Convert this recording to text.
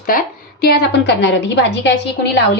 ते आज आपण करणार आहोत. ही भाजी काय अशी कोणी लावली.